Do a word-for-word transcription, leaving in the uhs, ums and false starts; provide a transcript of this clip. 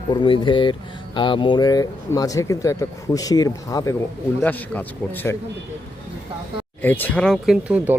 কর্মীদের মনের মাঝে কিন্তু একটা খুশির ভাব এবং উল্লাস কাজ করছে। এছাড়াও কিন্তু দল।